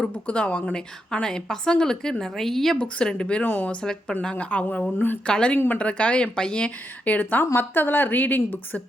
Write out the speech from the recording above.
ஒரு புக்கு தான் வாங்கினேன். ஆனால் என் பசங்களுக்கு நிறைய புக்ஸ் ரெண்டு பேரும் செலக்ட் பண்ணாங்க. அவங்க ஒன்று கலரிங் பண்ணுறதுக்காக என் பையன் எடுத்தான், மற்றதெல்லாம் ரீடிங் புக்ஸு.